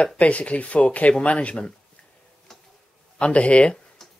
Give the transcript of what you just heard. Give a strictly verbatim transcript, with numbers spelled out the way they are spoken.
Basically for cable management. Under here.